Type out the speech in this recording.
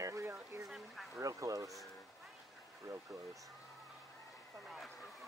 Real eerie. Real close. Real close. Oh my gosh.